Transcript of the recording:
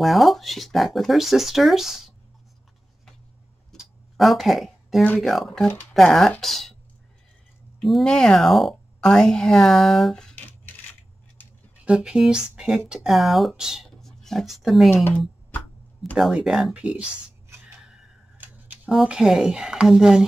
Well, she's back with her sisters. Okay, there we go. Got that. Now I have the piece picked out. That's the main bellyband piece. Okay, and then